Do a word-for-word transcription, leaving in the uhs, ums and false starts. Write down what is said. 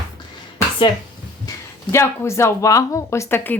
Все. Дякую за увагу. Ось такий.